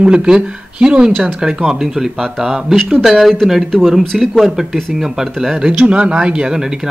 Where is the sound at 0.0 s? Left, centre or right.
Right; by 4.6 s centre.